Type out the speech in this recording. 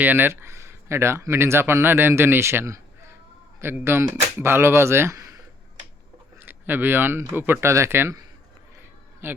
এটা made in Japan না, এটা ইন্দোনেশিয়ান, একদম ভালো বাজে। এভিয়ন উপরটা দেখেন।